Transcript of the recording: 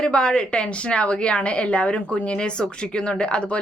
ഒരുപാട് ടെൻഷൻ ആവുകയാണ്. എല്ലാവരും കുഞ്ഞിനെ സൂക്ഷിക്കുന്നുണ്ട്. അതുപോലെ.